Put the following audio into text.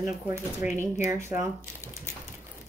And of course it's raining here, so.